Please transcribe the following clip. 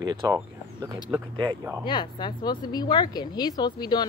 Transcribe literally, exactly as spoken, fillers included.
Here talking. Look at look at that, y'all. Yes, that's supposed to be working. He's supposed to be doing.